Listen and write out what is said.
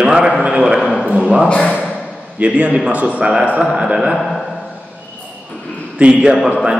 Jemaah rahimani wa rahimakumullah. Jadi yang dimaksud salasah adalah tiga pertanyaan.